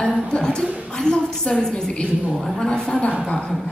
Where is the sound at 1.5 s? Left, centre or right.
Centre.